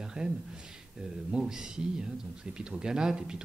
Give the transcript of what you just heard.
Carême, moi aussi, hein, donc c'est Épître aux Galates, Épître